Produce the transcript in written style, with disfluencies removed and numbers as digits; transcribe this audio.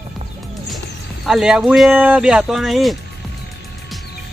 આ લેબુ એ બે હતો નહીં.